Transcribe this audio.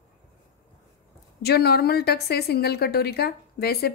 जो normal Tux है single कटोरी का वैसे।